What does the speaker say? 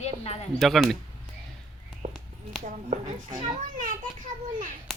দরকার নেই। খাবো না, এটা খাবো না।